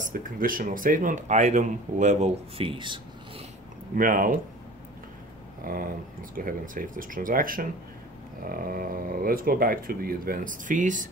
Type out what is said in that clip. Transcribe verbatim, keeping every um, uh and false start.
The conditional statement, item level fees. Now, um, let's go ahead and save this transaction. Uh, let's go back to the advanced fees.